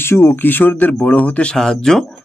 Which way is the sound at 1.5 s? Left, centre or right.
Centre.